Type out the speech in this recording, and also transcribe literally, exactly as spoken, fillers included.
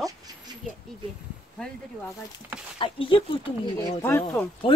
이게 이게 벌들이 와가지고. 아, 이게 꿀통인 거죠? 벌통.